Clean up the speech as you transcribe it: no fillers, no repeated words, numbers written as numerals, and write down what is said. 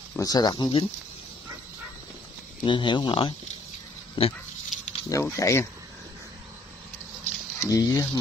Mà xe đạp không dính nên hiểu không nổi. Nè, dấu chạy à. Gì.